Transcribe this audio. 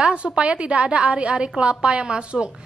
Supaya tidak ada ari-ari kelapa yang masuk.